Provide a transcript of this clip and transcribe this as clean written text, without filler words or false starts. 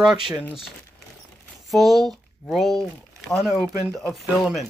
Instructions, full roll unopened of filament.